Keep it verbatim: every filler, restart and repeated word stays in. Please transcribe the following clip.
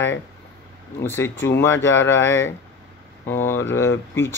है, उसे चूमा जा रहा है और पीछे।